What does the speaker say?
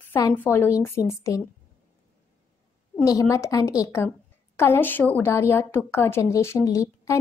Fan following since then. Nehmat and Ekam. Color show Udaariyaan took a generation leap and